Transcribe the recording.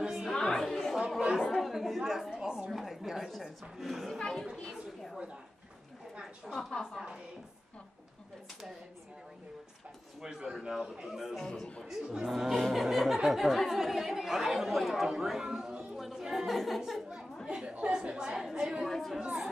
Oh my gosh, that's beautiful. Before that. At church passed out eggs that said, you know, they were expecting. It's way better now that the nose doesn't look so bad. I didn't even look at the ring.